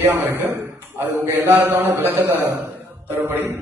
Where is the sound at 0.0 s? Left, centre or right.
Right.